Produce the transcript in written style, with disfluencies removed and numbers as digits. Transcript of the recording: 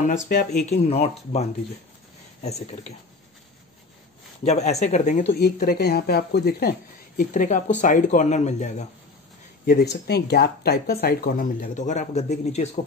Corners पे आप एक एक नॉट बांध दीजिए ऐसे करके। जब ऐसे कर देंगे तो एक तरह का यहाँ पे आपको देख रहे हैं, एक तरह का आपको साइड कॉर्नर मिल जाएगा। ये देख सकते हैं गैप टाइप का साइड कॉर्नर मिल जाएगा। तो अगर आप गद्दे के नीचे इसको